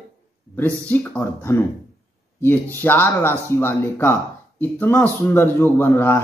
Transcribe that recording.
वृश्चिक और धनु, ये चार राशि वाले का इतना सुंदर योग बन रहा।